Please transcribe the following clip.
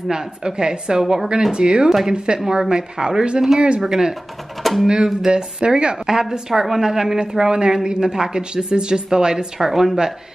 Nuts. Okay, so what we're gonna do, so I can fit more of my powders in here, is we're gonna move this. There we go. I have this Tarte one that I'm gonna throw in there and leave in the package. This is just the lightest Tarte one, but